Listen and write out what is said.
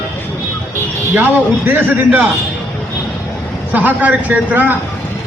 ಯಾವ ಉದ್ದೇಶದಿಂದ ಸಹಕಾರಿ ಕ್ಷೇತ್ರ.